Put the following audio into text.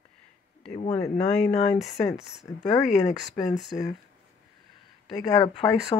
They wanted 99 cents. Very inexpensive. They got a price